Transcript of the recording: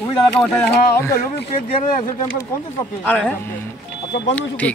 वो भी डाला का होता है यहाँ। और तो लोग पेट दे रहे हैं ऐसे टेम्पल कौन सा पेट? अरे अब सब बंद हो चुके।